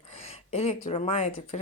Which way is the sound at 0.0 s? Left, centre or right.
Centre.